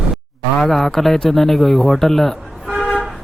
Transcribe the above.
బాగా ఆకలి అవుతుందని ఈ హోటల్లో.